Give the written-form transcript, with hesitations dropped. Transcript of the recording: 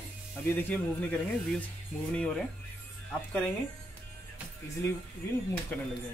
अब ये देखिए मूव नहीं करेंगे, व्हील्स मूव नहीं हो रहे हैं। अप करेंगे easily wheel move करने लग जाएंगे।